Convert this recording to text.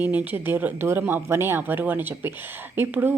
నుంచి దూరం అవ్వనే అవ్వరు అని చెప్పి. ఇప్పుడు.